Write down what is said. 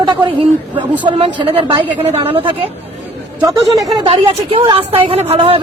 করে মুসলমান ছেলেদের বাইক এখানে দাঁড়ানো থাকে। যতজন এখানে দাঁড়িয়ে আছে কেউ রাস্তা এখানে ভালোভাবে।